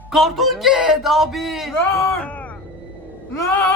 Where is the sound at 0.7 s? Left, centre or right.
Centre.